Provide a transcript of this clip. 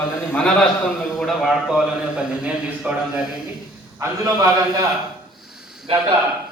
మన రాష్ట్రంలో కూడా వాడుకోవాలని ఒక నిర్ణయం తీసుకోవడం జరిగింది. అందులో భాగంగా గత